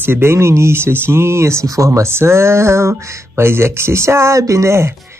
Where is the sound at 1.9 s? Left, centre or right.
Right.